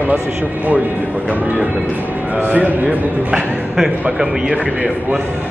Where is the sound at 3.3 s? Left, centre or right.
Centre.